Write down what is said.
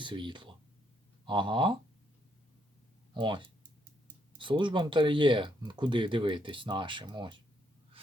Світло. Ага. Ось. Службам то є куди дивитись нашим. Ось.